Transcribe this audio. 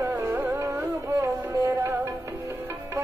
वो मेरा।